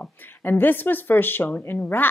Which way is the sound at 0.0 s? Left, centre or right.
Left.